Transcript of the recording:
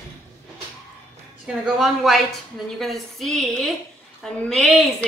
It's gonna go on white, and then you're gonna see amazing.